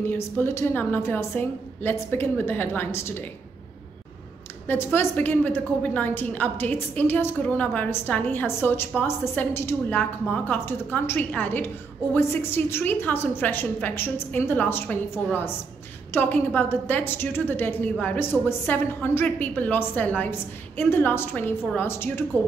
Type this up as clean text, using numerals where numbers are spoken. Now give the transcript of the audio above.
News Bulletin. I'm Navya Singh. Let's begin with the headlines today. Let's first begin with the COVID-19 updates. India's coronavirus tally has surged past the 72 lakh mark after the country added over 63,000 fresh infections in the last 24 hours. Talking about the deaths due to the deadly virus, over 700 people lost their lives in the last 24 hours due to